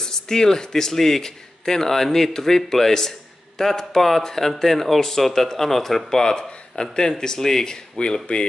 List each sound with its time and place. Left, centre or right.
0.0 s speech: centre